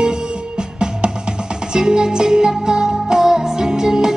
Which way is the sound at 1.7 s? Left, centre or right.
Centre.